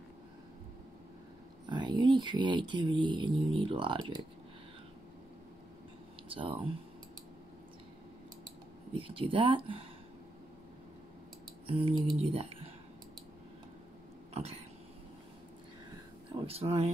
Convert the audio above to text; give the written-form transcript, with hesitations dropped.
Alright, you need creativity and you need logic. So, you can do that, and then you can do that. Okay. That works fine.